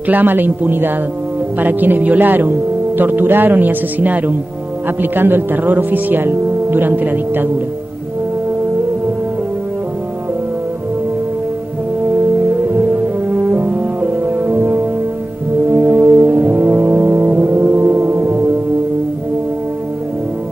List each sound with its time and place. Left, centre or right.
0.1 s speech: right
12.1 s brass instrument: right